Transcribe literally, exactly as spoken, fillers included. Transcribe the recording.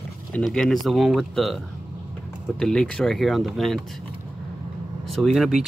And again, it's the one with the with the leaks right here on the vent. So we're gonna be